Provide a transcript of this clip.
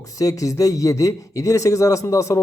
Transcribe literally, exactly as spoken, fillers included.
sekizde yedi. yedi ile sekiz arasında asal